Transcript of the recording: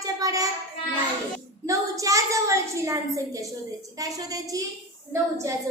पाड्यात नाही. 9च्या जवळची लहान संख्या शोधायची. काय शोधायची? 9च्या.